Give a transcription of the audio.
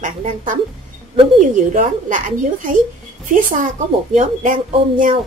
Bạn đang tắm. Đúng như dự đoán là anh Hiếu thấy phía xa có một nhóm đang ôm nhau.